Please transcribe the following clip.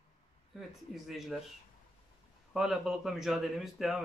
Evet izleyiciler. Hala balıkla mücadelemiz devam.